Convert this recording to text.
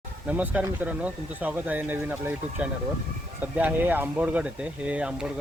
नमस्कार मित्रांनो, तुमचं स्वागत आहे नवीन आपल्या यूट्यूब चॅनलवर. सध्या आहे आंबोडगड येथे. हे आंबोडगड.